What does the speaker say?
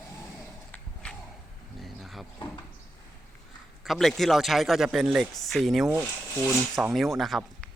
นี่นะครับ ครับเหล็กที่เราใช้ก็จะเป็นเหล็ก 4 นิ้วคูณ 2 นิ้วนะครับ